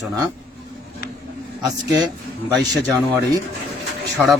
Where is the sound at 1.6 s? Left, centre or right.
Centre.